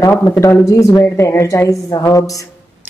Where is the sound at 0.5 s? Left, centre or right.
Left.